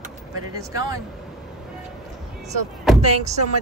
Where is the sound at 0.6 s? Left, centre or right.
Centre.